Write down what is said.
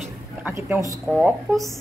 Aqui tem uns copos.